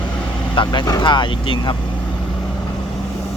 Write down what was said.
ตักได้ทุกท่าจริงๆครับ